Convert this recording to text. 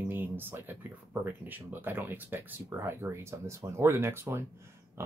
means like a perfect condition book. I don't expect super high grades on this one or the next one.